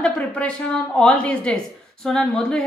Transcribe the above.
The preparation on all these days. So ನಾನು ಮೊದಲು.